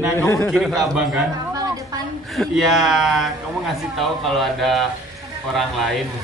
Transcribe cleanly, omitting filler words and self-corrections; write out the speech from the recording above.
Nah, kamu kirim ke abang kan? Abang ada panti. Ya, kamu ngasih tahu kalau ada orang lain.